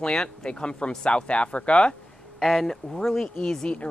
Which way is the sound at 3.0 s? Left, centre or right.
Centre.